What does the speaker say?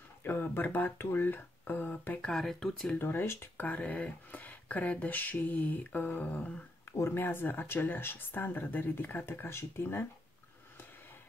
Bărbatul pe care tu ți-l dorești, care crede și urmează aceleași standarde ridicate ca și tine.